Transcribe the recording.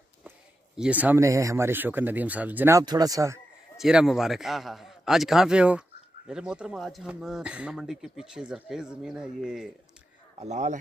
ये सामने है हमारे शौकत नदीम साहब। जनाब थोड़ा सा चेहरा मुबारक। आज कहाँ पे हो? मेरे मोहतरम, आज हम थन्ना मंडी के पीछे ज़रख़ेज़ ज़मीन है, ये अलाल।